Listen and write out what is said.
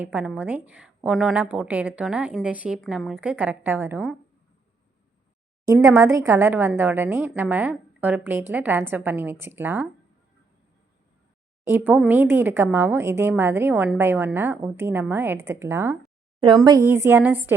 பண்ணும்போதே ஒன்று ஒன்றா போட்டு எடுத்தோன்னா இந்த ஷேப் நம்மளுக்கு கரெக்டாக வரும். இந்த மாதிரி கலர் வந்த உடனே நம்ம ஒரு பிளேட்டில் ட்ரான்ஸ்ஃபர் பண்ணி வச்சுக்கலாம். இப்போது மீதி இருக்க மாவும் இதே மாதிரி ஒன் பை ஒன்னாக ஊற்றி நம்ம எடுத்துக்கலாம். ரொம்ப ஈஸியான ஸ்டெப்.